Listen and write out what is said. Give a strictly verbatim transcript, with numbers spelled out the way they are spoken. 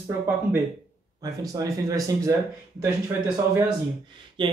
Se preocupar com B. O referencial infinito vai ser sempre zero, então a gente vai ter só o V Azinho. E aí